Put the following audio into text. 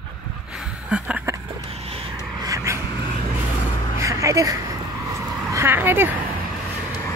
Hej du. Hej du.